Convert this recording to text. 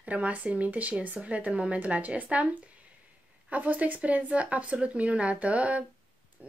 Rămas în minte și în suflet în momentul acesta. A fost o experiență absolut minunată.